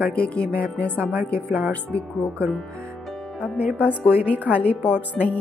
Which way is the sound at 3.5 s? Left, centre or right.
Right.